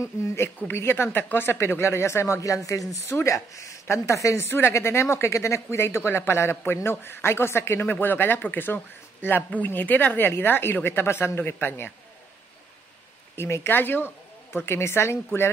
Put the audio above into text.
Escupiría tantas cosas, pero claro, ya sabemos aquí la censura, tanta censura que tenemos que hay que tener cuidadito con las palabras. Pues no, hay cosas que no me puedo callar porque son la puñetera realidad y lo que está pasando en España. Y me callo porque me salen culebras.